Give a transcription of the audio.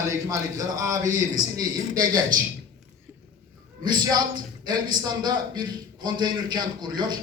Aleyküm aleyküm. Abi iyi misin? İyiyim de geç. MÜSİAD Elbistan'da bir konteyner kent kuruyor.